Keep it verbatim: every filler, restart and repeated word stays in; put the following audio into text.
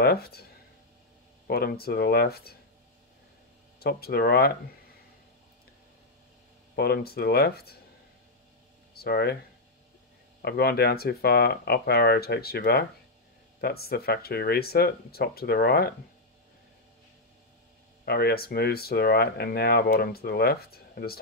Left, bottom to the left, top to the right, bottom to the left. Sorry, I've gone down too far, up arrow takes you back. That's the factory reset, top to the right. R E S moves to the right, and now bottom to the left, and just